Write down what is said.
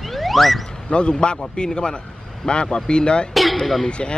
Đây, nó dùng 3 quả pin các bạn ạ. 3 quả pin đấy. Bây giờ mình sẽ